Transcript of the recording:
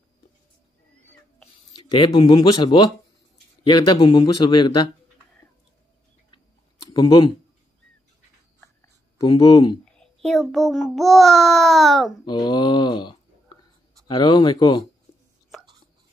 De, bum bumko salbo. Ia gita bum bumko salbo, ia gita. Bum bum. Bum bum. Yo, bum bum. Oh. Aro maiko?